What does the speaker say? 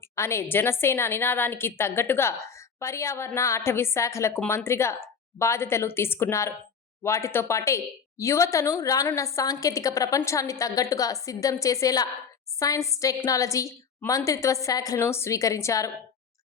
అనే జనసేన నినాదానికి తగ్గట్టుగా పర్యావరణ, అటవీ శాఖలకు మంత్రిగా బాధ్యతలు తీసుకున్నారు. వాటితో పాటే యువతను రానున్న సాంకేతిక ప్రపంచాన్ని తగ్గట్టుగా సిద్ధం చేసేలా సైన్స్, టెక్నాలజీ మంత్రిత్వ శాఖలను స్వీకరించారు.